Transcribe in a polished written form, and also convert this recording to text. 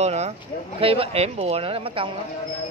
Nữa khi mới yểm bùa nữa nó mất công nữa.